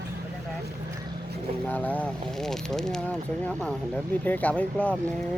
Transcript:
นี่มาแล้ว โอ้โหสวยงามสวยงามอ่ะเดี๋ยว replay กลับให้อีกรอบนึ